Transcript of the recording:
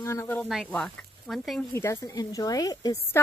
On a little night walk. One thing he doesn't enjoy is